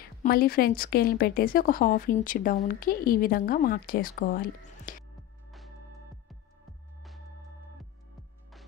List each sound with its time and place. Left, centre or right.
0.0 s speech: left